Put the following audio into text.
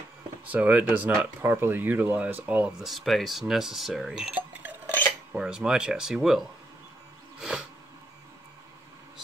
So it does not properly utilize all of the space necessary, whereas my chassis will.